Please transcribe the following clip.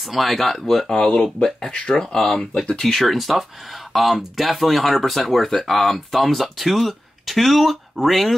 Why I got a little bit extra, like the t-shirt and stuff. Definitely 100% worth it. Thumbs up. Two rings.